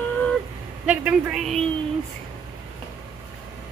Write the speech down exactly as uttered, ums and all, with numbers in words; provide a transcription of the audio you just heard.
Look at them grannies.